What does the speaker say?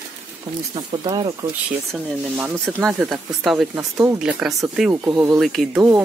Комусь на подарок вообще ціни нема. Ну, це, знаєте, так, поставить на стол для красоти, у кого великий дом.